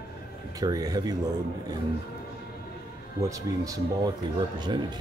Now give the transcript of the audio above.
You carry a heavy load, and what's being symbolically represented